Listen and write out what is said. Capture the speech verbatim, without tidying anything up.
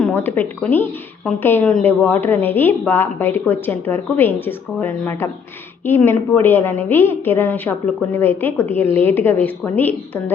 మూత పెట్టుకొని వంకాయలో ఉండే వాటర్ అనేది బా బయటకు వచ్చేంత వరకు వేయించేసుకోవాలన్నమాట. ఈ మినప వడియాలు అనేవి కిరాణా షాప్లో కొన్నివి అయితే కొద్దిగా లేటుగా వేసుకోండి, తొందర.